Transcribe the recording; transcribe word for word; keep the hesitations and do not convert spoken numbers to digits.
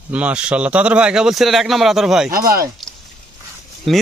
মাশাআল্লাহ। তো আতর ভাই, কেবল ছিলেন এক নম্বর আতর ভাই। হ্যাঁ ভাই।